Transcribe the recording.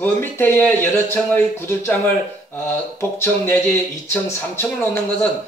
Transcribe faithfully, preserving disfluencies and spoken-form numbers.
그 밑에에 여러 층의 구들장을 어, 복층 내지 이 층, 삼 층을 놓는 것은